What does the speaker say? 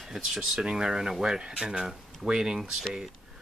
It's just sitting there in a waiting state.